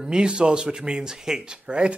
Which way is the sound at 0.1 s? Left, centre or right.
Right.